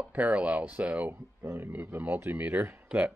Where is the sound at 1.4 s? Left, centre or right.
Right.